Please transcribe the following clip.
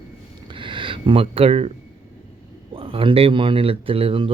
மக்கள் அண்டை மாநிலத்திலிருந்தும்.